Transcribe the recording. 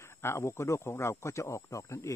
อะโวคาโดของเราก็จะออกดอกนั่นเอง